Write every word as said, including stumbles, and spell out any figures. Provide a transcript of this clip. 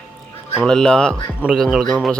നമ്മളെല്ലാ മൃഗങ്ങൾക്കും നമ്മൾ.